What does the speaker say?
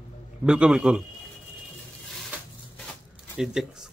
बिल्कुल बिल्कुल। ये।